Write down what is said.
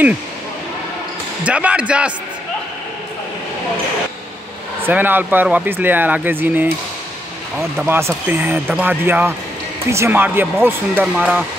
जबरदस्त। 7 ऑल पर वापस ले आया राकेश जी ने और दबा सकते हैं, दबा दिया, पीछे मार दिया, बहुत सुंदर मारा।